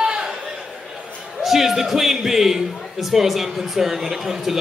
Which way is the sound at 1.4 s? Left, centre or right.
Centre.